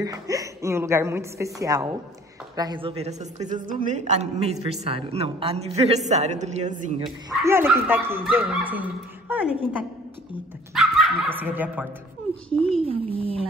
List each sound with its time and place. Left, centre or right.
0.0 s a woman's voice: centre
7.4 s a woman's voice: centre
12.8 s a woman's voice: centre